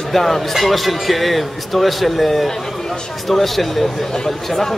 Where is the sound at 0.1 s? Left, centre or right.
Centre.